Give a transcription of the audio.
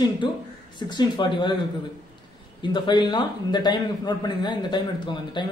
To 16:40 வரைக்கும் இருக்குது. இந்த ஃபைல்னா இந்த டைம் நோட் பண்ணுங்க, இந்த டைம் எடுத்துக்கோங்க. இந்த டைம்.